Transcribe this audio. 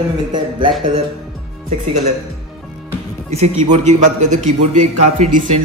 में मिलता है, black colour, sexy colour. इसे कीबोर्ड की बात करें तो कीबोर्ड भी काफ़ी डिसेंट।